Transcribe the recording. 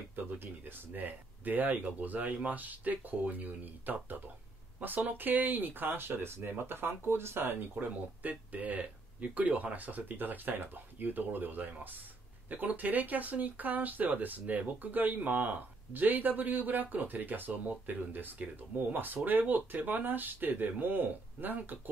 行った時にですね、出会いがございまして購入に至ったと。その経緯に関してはですね、またファンクおじさんにこれ持ってって、ゆっくりお話しさせていただきたいなというところでございます。で、このテレキャスに関してはですね、僕が今、JW ブラックのテレキャスを持ってるんですけれども、それを手放してでも、なんかこ